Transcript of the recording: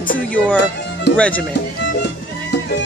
To your regimen.